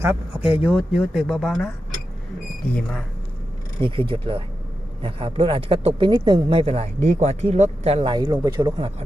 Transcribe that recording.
ครับ โอเคหยุดหยุดเบรกเบาๆนะ ดีมาก นี่คือหยุดเลย นะครับรถอาจจะกระตุกไปนิดนึงไม่เป็นไร ดีกว่าที่รถจะไหลลงไปชนรถข้างหลังเขา